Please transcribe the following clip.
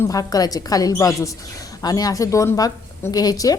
भाग करायचे खालील बाजूस आणि असे दोन भाग घ्यायचे.